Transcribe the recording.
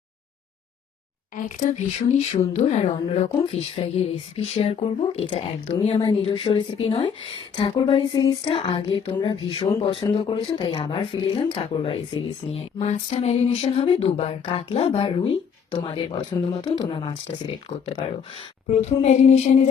একটা ভীষণই সুন্দর আর অন্যরকম ফিশ ফ্রাইয়ের রেসিপি শেয়ার করব। এটা একদমই আমার নিজস্ব রেসিপি নয়। ঠাকুরবাড়ি সিরিজটা আগে তোমরা ভীষণ পছন্দ করেছো, তাই আবার ফিরে এলাম ঠাকুরবাড়ি সিরিজ নিয়ে। মাছটা ম্যারিনেশন হবে দুবার, কাতলা বা রুই, তোমাদের পছন্দ মতন তোমরা মাছটা সিলেক্ট করতে পারো। প্রথম ম্যারিনেশনে।